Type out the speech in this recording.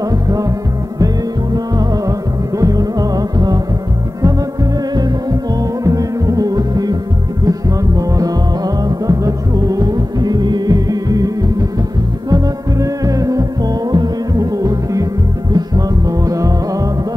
Sve je junak do junaka, kada krenu orli ljuti, dušman mora da zaćuti. Kada krenu orli ljuti, dušman mora da